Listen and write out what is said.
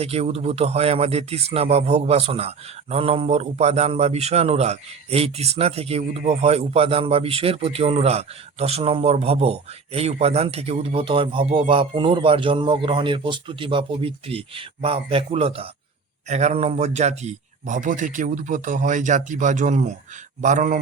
থেকে উদ্ভূত হয় আমাদের তৃষ্ণা বা ভোগ বাসনা। 9 নম্বর উপাদান বা বিষয়ানুরাগ, এই তৃষ্ণা থেকে উদ্ভব হয় উপাদান বা বিষয়ের প্রতি অনুরাগ। 10 নম্বর ভব, এই উপাদান থেকে উদ্ভূত হয় ভব বা পুনর্বার জন্মগ্রহণের প্রস্তুতি বা প্রবৃত্তি বা ব্যাকুলতা। 11 নম্বর জাতি, ভব থেকে উদ্ভূত হয় জাতি বা জন্ম। 12 নম্বর।